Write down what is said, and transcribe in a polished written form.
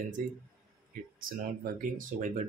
Can see it's not working. So guys, what